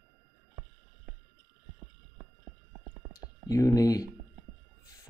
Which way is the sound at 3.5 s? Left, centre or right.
Left.